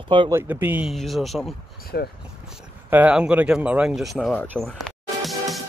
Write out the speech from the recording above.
Out like the bees or something. I'm going to give him a ring just now, actually.